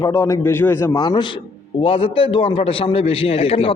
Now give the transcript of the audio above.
অনেক বেশি হয়েছে, মানুষ ওয়াজেতে দোকানপাটের সামনে বেশি। দেখলাম।